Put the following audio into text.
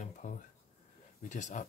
Post. We just